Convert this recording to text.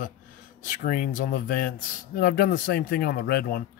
The screens on the vents. And I've done the same thing on the red one.